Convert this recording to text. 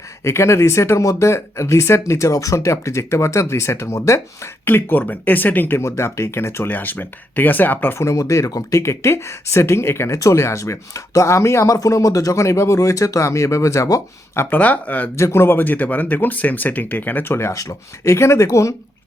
এখানে রিসেটের মধ্যে রিসেট নিচের অপশনটি আপনি দেখতে পাচ্ছেন, রিসেটের মধ্যে ক্লিক করবেন। এই সেটিংটির মধ্যে আপনি এখানে চলে আসবেন, ঠিক আছে। আপনার ফোনের মধ্যে এরকম ঠিক একটি সেটিং এখানে চলে আসবে। তো আমি আমার ফোনের মধ্যে যখন এভাবে রয়েছে, তো আমি এভাবে যাব, আপনারা যে কোনোভাবে যেতে পারেন। দেখুন সেম সেটিংটি এখানে চলে আসলো। এখানে দেখুন।